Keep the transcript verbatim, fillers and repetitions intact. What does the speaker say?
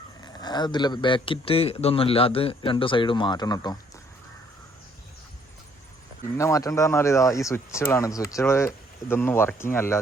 ഇതിൽ ബാക്കിറ്റ് ഇതൊന്നുമില്ല, അത് രണ്ട് സൈഡും മാറ്റണം കേട്ടോ. പിന്നെ മാറ്റേണ്ടത് പറഞ്ഞാൽ ഇതാ ഈ സ്വിച്ചുകളാണ്. സ്വിച്ചുകൾ ഇതൊന്നും വർക്കിംഗ് അല്ല.